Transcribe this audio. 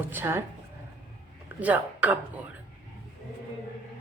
মোছার কাপড়।